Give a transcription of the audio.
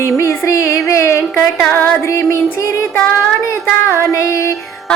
శ్రీ వెంకటాద్రి మించిరి తానే తానై.